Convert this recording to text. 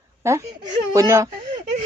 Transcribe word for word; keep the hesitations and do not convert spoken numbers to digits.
ഏ പൊന്നോ?